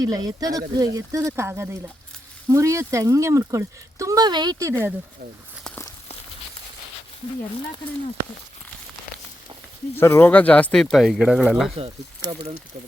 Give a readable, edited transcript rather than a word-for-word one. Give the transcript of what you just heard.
ಇಲ್ಲ, ಎತ್ತೋದಕ್ಕೆ ಆಗೋದಿಲ್ಲ, ಮುರಿಯುತ್ತೆ. ಹಂಗೆ ಮುರ್ಕೊಳ್ಳಿ. ತುಂಬ ವೆಯ್ಟ್ ಇದೆ ಅದು. ನೋಡಿ, ಎಲ್ಲ ಕಡೆನೂ ಅಷ್ಟೇ. ಸರ್, ರೋಗ ಜಾಸ್ತಿ ಇತ್ತಾ ಈ ಗಿಡಗಳೆಲ್ಲ? ಸರ್, ಸಿಕ್ಕಾಪಟ್ಟೆ ಅಂದ್ರೆ ಸಿಕ್ಕಾಪಟ್ಟೆ.